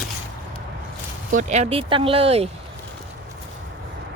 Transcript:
กด LD ตั้งเลย